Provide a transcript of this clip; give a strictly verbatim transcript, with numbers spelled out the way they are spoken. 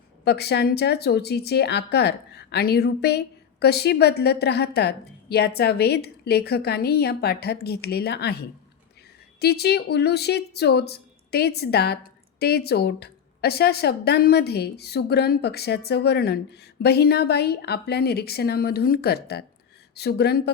पक्ष्यांच्या चोचीचे आकार आणि रूपे कशी बदलत राहतात याचा वेध लेखकाने या पाठात घेतलेला आहे. तिची उलुशीत चोच, तेच दात, तेच ओठ अशा शब्दांमध्ये सुगरण पक्ष्याचं वर्णन बहिणाबाई आपल्या निरीक्षणामधून करतात. सुगरण.